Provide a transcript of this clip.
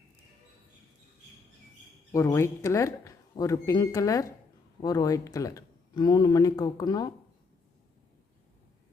ஒரு white colour, ஒரு pink colour, ஒரு ஒயிட் கலர், 3 மணி கோக்கணும்.